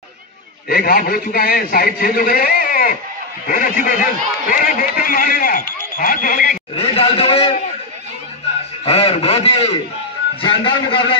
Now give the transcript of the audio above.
एक हाफ हो चुका है, साइड चेंज हो गई है। बहुत अच्छी कोशिश और एक बहुत मार लिया, हाथ पकड़ के रेड डालते हुए और बहुत ही शानदार मुकाबला।